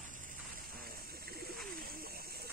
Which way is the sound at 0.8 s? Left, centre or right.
Right.